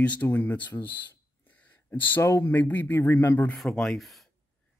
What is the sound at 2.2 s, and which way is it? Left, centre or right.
Speech, left.